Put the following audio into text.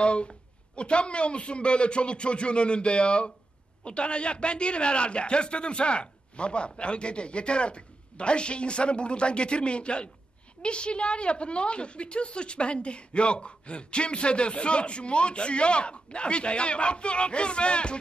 Utanmıyor musun böyle çoluk çocuğun önünde ya? Utanacak ben değilim herhalde. Kes dedim sana. Baba, dede yeter artık. Her şeyi insanın burnundan getirmeyin. Bir şeyler yapın ne olur. Bütün suç bende. Yok. Kimsede suç muç yok. Bitti. Otur otur be.